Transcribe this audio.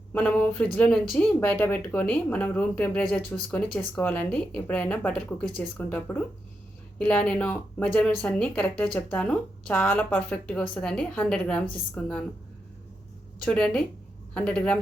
మనము ఫ్రిడ్జ్లో నుంచి బయట పెట్టుకొని మనం రూమ్ టెంపరేచర్ చూసుకొని చేసుకోవాలండి ఎప్పుడైనా బటర్ కుకీస్ చేసుకునేటప్పుడు. ఇలా నేను మెజర్మెంట్స్ అన్నీ కరెక్ట్గా చెప్తాను, చాలా పర్ఫెక్ట్గా వస్తుందండి. 100 గ్రామ్స్ తీసుకున్నాను చూడండి, 100 గ్రామ్స్.